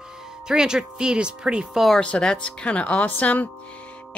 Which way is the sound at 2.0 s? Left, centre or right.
Centre.